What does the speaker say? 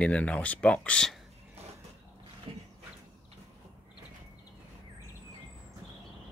In a nice box.